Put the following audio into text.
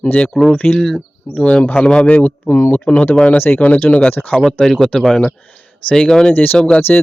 যে ক্লোরোফিল ভালোভাবে উৎপন্ন হতে পারে না, সেই কারণের জন্য গাছে খাবার তৈরি করতে পারে না। সেই কারণে যেসব গাছে।